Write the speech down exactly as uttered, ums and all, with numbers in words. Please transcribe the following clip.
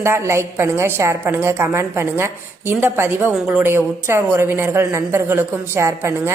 Like பண்ணுங்க, share பண்ணுங்க, comment பண்ணுங்க. இந்த பதிவை உங்களுடைய உற்றார் உறவினர்கள் நண்பர்களுக்கும் ஷேர் பண்ணுங்க.